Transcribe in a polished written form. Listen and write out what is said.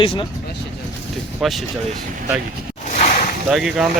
ना? ठीक, 540. डागी डागी कांदा.